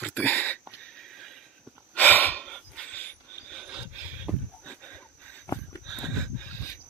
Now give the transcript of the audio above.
പുറത്ത്.